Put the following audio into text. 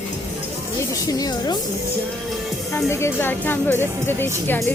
Diye düşünüyorum. Hem de gezerken böyle size değişik yerleri.